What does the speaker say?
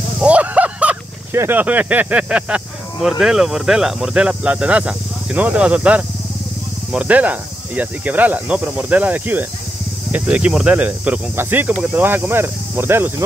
¡Oh! Quiero ver. Mordelo, mordela, mordela la tenaza. Si no, no te va a soltar. Mordela y así quebrala. No, pero mordela de aquí, ve. Esto de aquí, mordele, ve. Pero así como que te lo vas a comer. Mordelo, si no.